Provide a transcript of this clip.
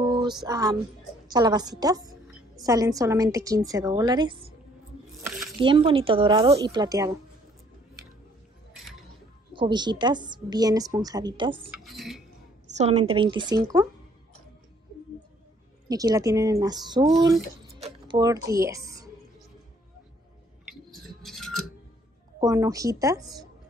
Sus calabacitas salen solamente 15 dólares. Bien bonito, dorado y plateado. Cobijitas bien esponjaditas. Solamente 25. Y aquí la tienen en azul por 10. Con hojitas.